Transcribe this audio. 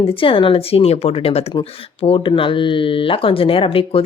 இருந்துச்சு, அதனால் சீனியை போட்டுட்டேன் பார்த்துக்கோங்க. போட்டு நல்லா கொஞ்சம் நேரம் அப்படியே கொதி.